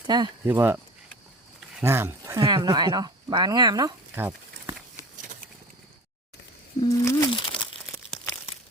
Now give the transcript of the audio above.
จ้า ถือว่างาม งามเนาะไอ้เนาะบานงามเนาะ ครับ อืม